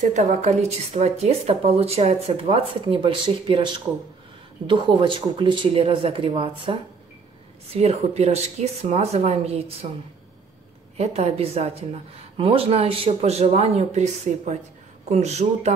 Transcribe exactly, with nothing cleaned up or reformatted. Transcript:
С этого количества теста получается двадцать небольших пирожков. Духовочку включили разогреваться. Сверху пирожки смазываем яйцом. Это обязательно. Можно еще по желанию присыпать кунжутом.